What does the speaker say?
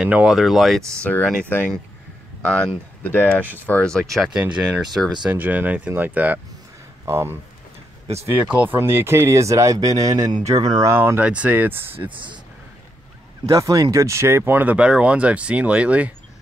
And no other lights or anything on the dash as far as like check engine or service engine, anything like that. This vehicle, from the Acadias that I've been in and driven around, I'd say it's definitely in good shape. One of the better ones I've seen lately.